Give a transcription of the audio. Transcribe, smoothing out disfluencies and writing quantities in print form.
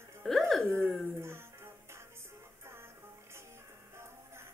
Ooh.